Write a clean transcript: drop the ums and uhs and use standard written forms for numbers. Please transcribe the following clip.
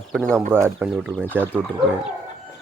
பண்ணி தான் bro add பண்ணி விட்ருப்பேன், சேர்த்து விட்ருப்பேன்.